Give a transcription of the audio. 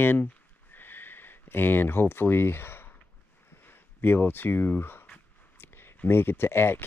And hopefully be able to make it to